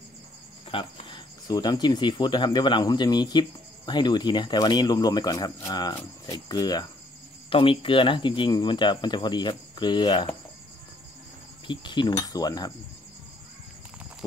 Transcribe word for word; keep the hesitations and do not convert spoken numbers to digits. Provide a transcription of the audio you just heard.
ครับ สูตรน้ำจิ้มซีฟู้ดนะครับเดี๋ยววันหลังผมจะมีคลิปให้ดูทีนะแต่วันนี้รวมๆไปก่อนครับอ่าใส่เกลือ ต้องมีเกลือนะจริงๆมันจะมันจะพอดีครับเกลือ พริกขี้หนูสวนครับ